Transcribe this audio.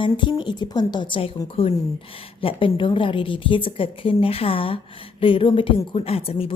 ที่มีอิทธิพลต่อใจของคุณ และเป็นเรื่องราวดีๆที่จะเกิดขึ้นนะคะ หรือรวมไปถึงคุณอาจจะมี